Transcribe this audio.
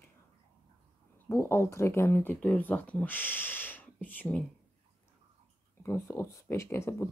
Bu 6 rəqəmlidir, 463 min. Bunun 35 gəlsə, bu.